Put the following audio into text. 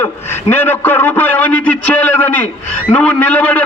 నేను ఒక్క రూపాయి అవినీతి చేయలేదని నువ్వు నిలబడే.